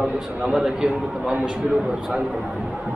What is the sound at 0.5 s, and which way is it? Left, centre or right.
A man's voice, centre.